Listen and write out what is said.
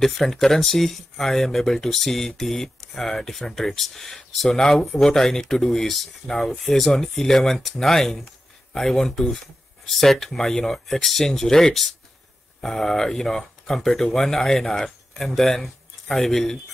Different currency, I am able to see the different rates. So now what I need to do is, now as on 11th 9, I want to set my exchange rates compared to 1 INR, and then I will